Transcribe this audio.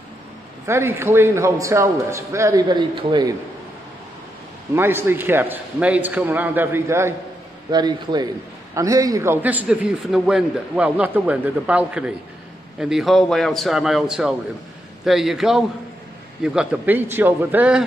Very clean hotel this, very, very clean. Nicely kept. Maids come around every day. Very clean. And here you go. This is the view from the window. Well, not the window, the balcony in the hallway outside my hotel room. There you go. You've got the beach over there.